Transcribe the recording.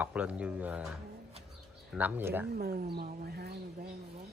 Mọc lên như nấm vậy đó. 9, 10, 11, 12, 13, 14.